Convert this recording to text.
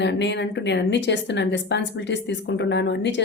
నేనంటూ నేను అన్నీ చేస్తున్నాను, రెస్పాన్సిబిలిటీస్ తీసుకుంటున్నాను, అన్నీ.